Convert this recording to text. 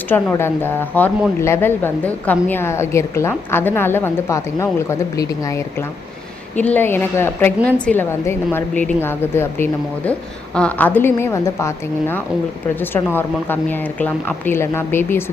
ப்ரொஜெஸ்ட்ரானோட அந்த hormone level வந்து கம்மியாக இருக்கலாம். அதனால் வந்து பார்த்திங்கன்னா உங்களுக்கு வந்து ப்ளீடிங் ஆகிருக்கலாம். இல்லை எனக்கு ப்ரெக்னன்சியில் வந்து இந்த மாதிரி ப்ளீடிங் ஆகுது அப்படின்னும் போது அதுலேயுமே வந்து பார்த்திங்கன்னா உங்களுக்கு ப்ரொஜெஸ்ட்ரான் ஹார்மோன் கம்மியாக இருக்கலாம். அப்படி இல்லைன்னா பேபியை